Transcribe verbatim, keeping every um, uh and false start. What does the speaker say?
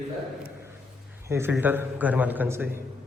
हे फिल्टर घरमालकांचं आहे.